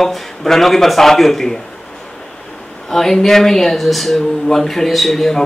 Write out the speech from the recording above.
रनों की बरसात ही होती है? इंडिया में ही है, जैसे वो वानखेड़े स्टेडियम।